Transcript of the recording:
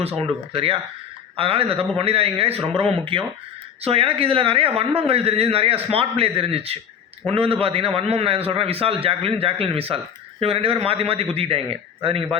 சவுண்டுக்கும், சரியா? அதனால் இந்த தப்பு பண்ணிடாதீங்க, ரொம்ப ரொம்ப முக்கியம். ஸோ எனக்கு இதில் நிறைய வன்மங்கள் தெரிஞ்சுது, நிறைய ஸ்மார்ட் ப்ளே தெரிஞ்சிச்சு. ஒன்று வந்து பார்த்தீங்கன்னா வன்மம் நான் என்ன சொல்கிறேன், விஷால் ஜாக்லின், ஜாக்லின் விஷால், இவங்க ரெண்டு பேரும் மாற்றி மாற்றி குத்திக்கிட்டாங்க. அதை நீங்கள்.